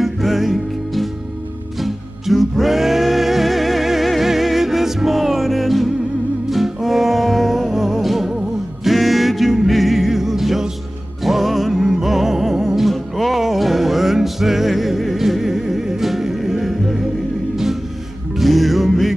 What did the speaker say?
Think to pray this morning? Oh, did you kneel just one moment, oh, and say, give me